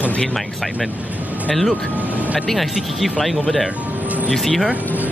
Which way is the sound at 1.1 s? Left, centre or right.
Right.